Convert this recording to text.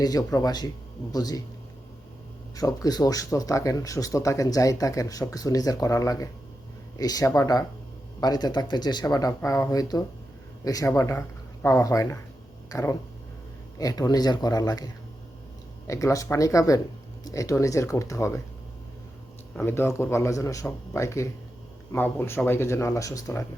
নিজেও প্রবাসী, বুঝি। সব কিছু অসুস্থ থাকেন, সুস্থ থাকেন, যাই থাকেন, সব কিছু নিজের করা লাগে। এই সেবাটা বাড়িতে থাকতে যে সেবাটা পাওয়া হয়তো, এই সেবাটা পাওয়া হয় না, কারণ এটাও নিজের করা লাগে। এক গ্লাস পানি খাবেন, এটাও নিজের করতে হবে। আমি দোয়া করবো আল্লাহ যেন সবাইকে, মা বোন সবাইকে যেন আল্লাহ সুস্থ রাখে।